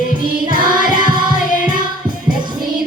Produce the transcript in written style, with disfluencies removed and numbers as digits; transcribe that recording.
Narayana Lakshmi.